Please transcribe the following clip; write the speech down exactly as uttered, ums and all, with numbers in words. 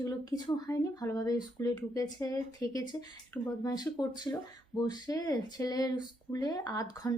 সেগুলো কিছু হয়নি, ভালোভাবে স্কুলে ঢুকেছে, থেকেছে, একটু বদমাইশি করছিল বসে। ছেলের স্কুলে আধ ঘন্টা।